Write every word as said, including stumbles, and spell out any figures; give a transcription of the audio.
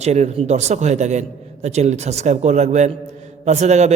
Channel দর্শক হয়ে থাকেন, তা চ্যানেলটি সাবস্ক্রাইব করে রাখবেন, পাশে থাকা।